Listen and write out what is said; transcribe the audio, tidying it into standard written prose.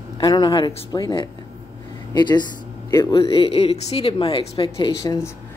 I don't know how to explain it. It exceeded my expectations.